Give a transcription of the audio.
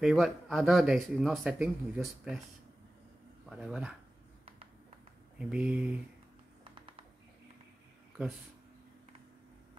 Favorite other that is not setting, you just press whatever lah. Maybe because.